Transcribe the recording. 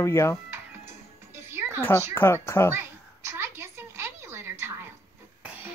K, If you're not sure K, K. What to play, try guessing any letter tile.